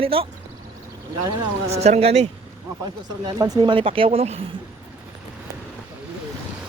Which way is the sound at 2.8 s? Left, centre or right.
Right.